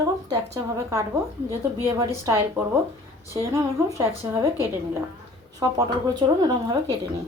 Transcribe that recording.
এরকম ট্যাকচাভাবে কাটবো, যেহেতু বিয়েবাড়ির স্টাইল করবো সেই জন্য আমি এরকম ট্যাকচাভাবে কেটে নিলাম। সব পটলগুলো চলুন এরকমভাবে কেটে নিই।